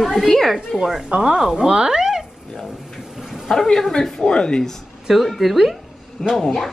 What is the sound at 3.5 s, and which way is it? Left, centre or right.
A woman's voice, centre.